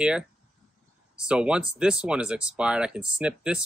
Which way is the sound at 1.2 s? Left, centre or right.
Centre.